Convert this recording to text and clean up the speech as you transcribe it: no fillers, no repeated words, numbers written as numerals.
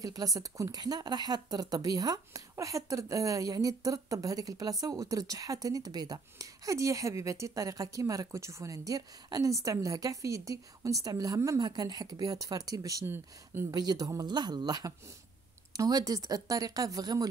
البلاصة تكون كحلة راح ترطبيها وراح يعني ترطب هذيك البلاصة وترجعها تاني تبيضه. هذه يا حبيباتي الطريقة كيما راكم تشوفونا ندير، أنا نستعملها كاع في يدي ونستعملها même هكا نحك بها تفارتين باش نبيضهم الله الله. وهذه الطريقة vraiment.